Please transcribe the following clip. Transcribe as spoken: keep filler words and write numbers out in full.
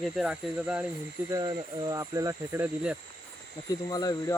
घेते राकेश दादा आणि मेहनतीचं अं, आपल्याला खेकड्या दिल्यात. नक्की तुम्हाला व्हिडिओ.